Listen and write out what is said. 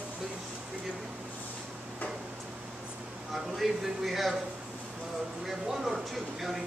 Please forgive me. I believe that we have one or two county